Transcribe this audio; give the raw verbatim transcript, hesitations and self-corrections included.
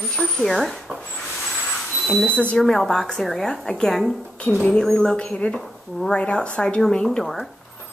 Enter here, and this is your mailbox area. Again, conveniently located right outside your main door.